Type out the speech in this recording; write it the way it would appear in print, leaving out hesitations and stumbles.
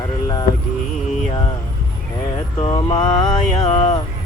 লাগিয়া এত মায়া।